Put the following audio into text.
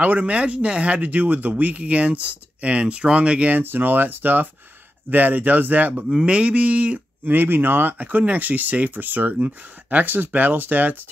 I would imagine that had to do with the weak against and strong against and all that stuff, that it does that, but maybe, maybe not. I couldn't actually say for certain. Access Battlestats